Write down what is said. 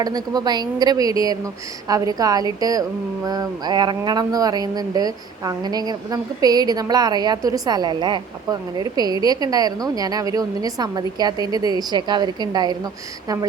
അവിടെ നിൽക്കുമ്പോൾ ഭയങ്കര പേടിയായിരുന്നു. അവർ കാലിട്ട് ഇറങ്ങണം എന്ന് പറയുന്നുണ്ട്. അങ്ങനെ ഇങ്ങനെ നമുക്ക് പേടി, നമ്മളറിയാത്തൊരു സ്ഥലമല്ലേ. അപ്പോൾ അങ്ങനെ ഒരു പേടിയൊക്കെ ഉണ്ടായിരുന്നു. ഞാൻ അവർ ഒന്നിനും സമ്മതിക്കാത്തതിന്റെ ദേഷ്യമൊക്കെ അവർക്ക് ഉണ്ടായിരുന്നു. നമ്മൾ.